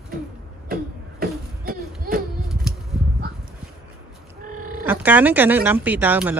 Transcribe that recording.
អាផ្កាហ្នឹងកាលនឹងដាំពីរដើម។